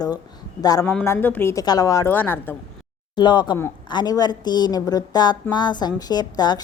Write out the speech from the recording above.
ధర్మమునందు ప్రీతి కలవాడు అని అర్థం. శ్లోకము: అనివర్తి నివృత్తాత్మ సంక్షేప్త.